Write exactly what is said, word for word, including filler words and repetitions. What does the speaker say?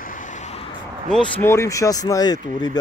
Но смотрим сейчас на эту, ребята.